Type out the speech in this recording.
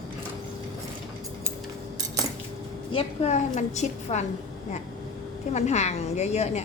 เย็บเพื่อให้มันชิดฟันเนี่ย ที่มันห่างเยอะๆเนี่ย